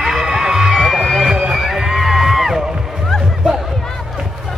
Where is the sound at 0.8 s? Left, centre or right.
Centre.